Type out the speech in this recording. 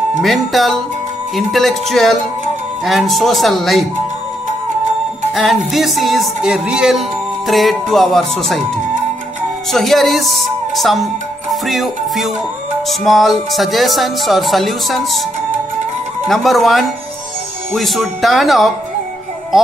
Mental, intellectual and social life. And this is a real threat to our society. So here is some few small suggestions or solutions. Number one, we should turn off.